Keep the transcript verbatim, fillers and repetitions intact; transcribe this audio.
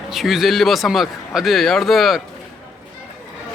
iki yüz elli basamak. Hadi yardır.